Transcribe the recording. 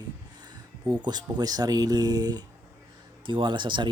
Focus po kayo sa sarili. Tiwala sa sarili.